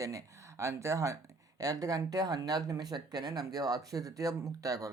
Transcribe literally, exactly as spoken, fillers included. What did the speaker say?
ಅಂದರೆ ಹ ಎರಡು ಗಂಟೆ ಹನ್ನೆರಡು ನಿಮಿಷಕ್ಕೇ ನಮಗೆ ಅಕ್ಷಯ ತೃತೀಯ ಮುಕ್ತಾಯಗೊಳ್ಳುತ್ತೆ.